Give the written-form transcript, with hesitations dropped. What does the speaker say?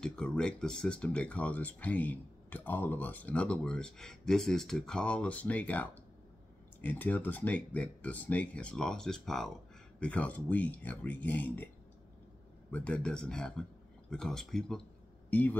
To correct the system that causes pain to all of us. In other words, this is to call a snake out and tell the snake that the snake has lost its power because we have regained it. But that doesn't happen because people, evil.